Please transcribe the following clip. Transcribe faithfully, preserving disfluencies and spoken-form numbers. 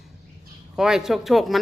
ขอให้โชคโชคมัน